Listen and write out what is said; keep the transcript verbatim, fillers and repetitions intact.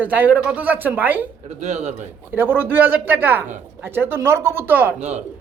যাই হোক, এটা কত যাচ্ছেন ভাই? এটা দুই হাজার ভাই। এটা পুরো দুই হাজার টাকা। হ্যাঁ। আচ্ছা, এটা তো নর কবুতর। নর।